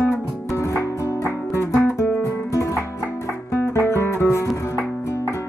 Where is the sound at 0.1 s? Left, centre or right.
Left.